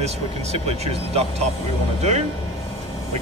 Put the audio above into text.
This, we can simply choose the duct type we want to do. We